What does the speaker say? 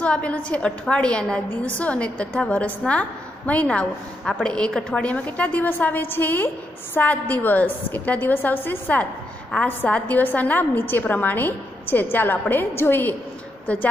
શું આપેલું છે? અઠવાડિયાના દિવસો અને તથા વર્ષના મહિનાઓ. આપણે એક અઠવાડિયામાં કેટલા દિવસ આવે છે? 7 દિવસ. કેટલા દિવસ આવશે? 7. આ 7 દિવસના નામ નીચે પ્રમાણે છે. ચાલો આપણે જોઈએ. તો.